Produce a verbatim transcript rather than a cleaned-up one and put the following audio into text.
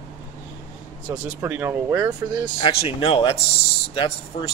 So is this pretty normal wear for this? Actually, no. That's that's the first.